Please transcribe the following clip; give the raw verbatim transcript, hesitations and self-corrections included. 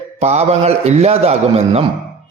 പാപങ്ങൾ ഇല്ലാതാകുമെന്നും.